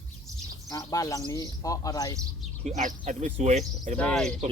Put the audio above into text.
นะบ้านหลังนี้เพราะอะไร คืออาจจะไม่สวยอาจจะไม่ ใช่